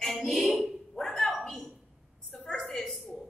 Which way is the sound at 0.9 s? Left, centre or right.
Centre.